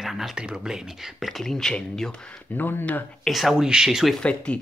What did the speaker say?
Altri problemi, perché l'incendio non esaurisce i suoi effetti.